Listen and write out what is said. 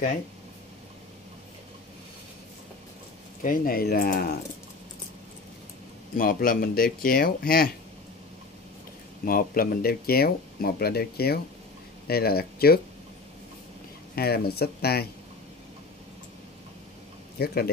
Cái này là một là mình đeo chéo ha, một là mình đeo chéo, một là đeo chéo. Đây là đặt trước, hai là mình xách tay, rất là đẹp.